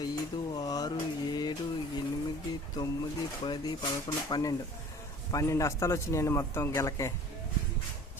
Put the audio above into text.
5, 6, 7, 8, 9, 10, 11, 12, 12 హస్తాలు వచ్చినాయండి మొత్తం గెలకే.